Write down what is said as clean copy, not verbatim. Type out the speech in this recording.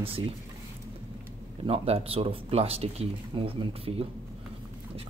See, not that sort of plasticky movement feel. It's